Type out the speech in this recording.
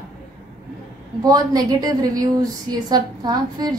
बहुत negative reviews ये सब था। फिर।